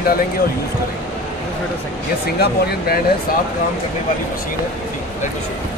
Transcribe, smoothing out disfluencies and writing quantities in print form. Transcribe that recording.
डालेंगे और यूज़ करेंगे। ये सिंगापुरियन ब्रांड है, साफ काम करने वाली मशीन है।